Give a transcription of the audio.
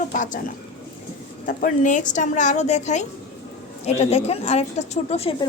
5 আনা। তারপর নেক্সট আমরা আরও দেখাই, এটা দেখেন আরেকটা ছোট শেপের।